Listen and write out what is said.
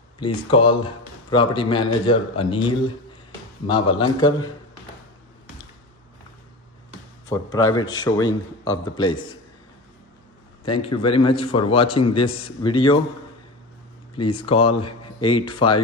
Please call property manager Anil Mavalankar for private showing of the place. Thank you very much for watching this video. Please call 85.